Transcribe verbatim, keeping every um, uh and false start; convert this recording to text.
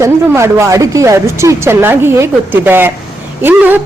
ಚಂದ್ರು ಮಾಡುವ ಅಡುಗೆಯ ರುಚಿ ಚೆನ್ನಾಗಿಯೇ ಗೊತ್ತಿದೆ. ಇನ್ನು.